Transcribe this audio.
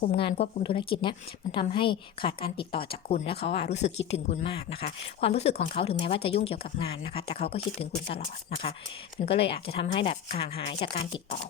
คุมงานควบคุมธุรกิจเนี่ยมันทำให้ขาดการติดต่อจากคุณแล้วเขาอะรู้สึกคิดถึงคุณมากนะคะ ความรู้สึกของเขาถึงแม้ว่าจะยุ่งเกี่ยวกับงานนะคะ แต่เขาก็คิดถึงคุณตลอดนะคะ มันก็เลยอาจจะทำให้แบบห่างหายจากการติดต่อ